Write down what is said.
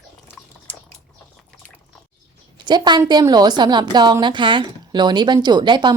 เจ๊ปันเตรียมโหลสำหรับดองนะคะ โหลนี้บรรจุได้ประ